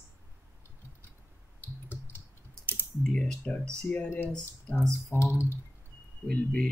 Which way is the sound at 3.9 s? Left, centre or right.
Left.